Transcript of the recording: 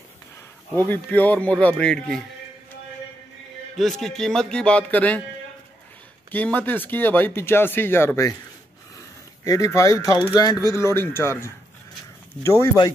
वो भी प्योर मुर्रा ब्रीड की। जो इसकी कीमत की बात करें, कीमत इसकी है भाई 85,000 रुपये, 85,000 with loading charge. जो भी भाई।